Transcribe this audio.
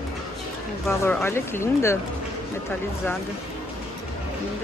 O valor, olha que linda, metalizada. Linda.